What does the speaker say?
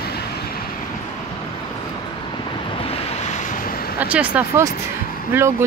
Acesta a fost vlogul.